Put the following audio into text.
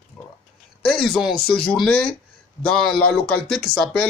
Voilà. Et ils ont séjourné dans la localité qui s'appelle